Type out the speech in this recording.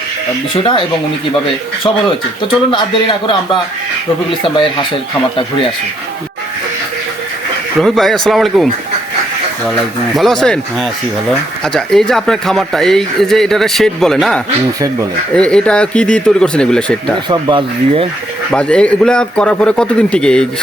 বিষয়টা এবং উনি কীভাবে সফল হয়েছে। তো চলুন আর দেরি না করে আমরা রফিকুল ইসলাম ভাইয়ের হাঁসের খামারটা ঘুরে আসি। রফিক ভাই, আসসালামু আলাইকুম। ওয়ালাইকুম। ভালো আছেন? হ্যাঁ, আছি ভালো। আচ্ছা, এই যে আপনার খামারটা, এই যে এটা শেড বলে না? শেড বলে। এটা কি দিয়ে তৈরি করছেন এগুলো শেডটা? সব বাঁশ দিয়ে। বা এগুলা করার পরে কতদিন টিকে এই?